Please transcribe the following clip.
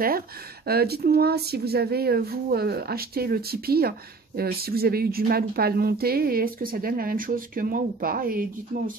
Dites-moi si vous avez, vous, acheté le tipi, si vous avez eu du mal ou pas à le monter, et est-ce que ça donne la même chose que moi ou pas. Et dites-moi aussi.